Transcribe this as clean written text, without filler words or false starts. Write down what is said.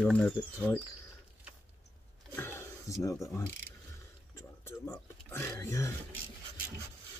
On there a bit tight. Doesn't help that I'm trying to do them up. There we go.